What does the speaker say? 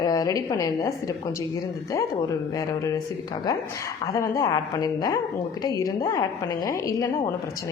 Ready பண்ணியிருந்தேன். Syrup கொஞ்சம் இருந்தது, அது ஒரு வேறு ஒரு ரெசிபிக்காக அதை வந்து ஆட் பண்ணியிருந்தேன். உங்கள்கிட்ட இருந்தால் ஆட் பண்ணுங்கள், இல்லைன்னா ஒன்றும் பிரச்சனை.